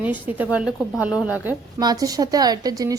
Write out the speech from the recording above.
জিনিস দিতে পারলে খুব ভালো লাগে। মাছের সাথে আরেকটা জিনিস।